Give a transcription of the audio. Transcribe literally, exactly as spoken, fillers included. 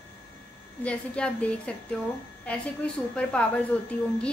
जैसे कि आप देख सकते हो, ऐसे कोई सुपर पावर्स होती होंगी।